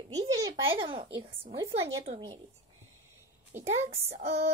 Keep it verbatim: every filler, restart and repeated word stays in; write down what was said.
Видели, поэтому их смысла нету мерить. Итак,